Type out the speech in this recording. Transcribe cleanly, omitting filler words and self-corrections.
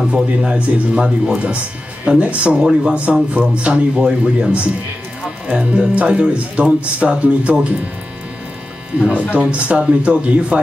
40 Nights is Muddy Waters. The next song, only one song from Sonny Boy Williamson. And the title is Don't Start Me Talking. You know, don't start me talking. If I